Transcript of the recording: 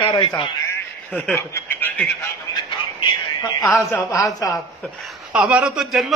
है साहब। आपके पिताजी के साथ हमने काम किया है। हाँ साहब, हाँ साहब, हमारा तो जन्म।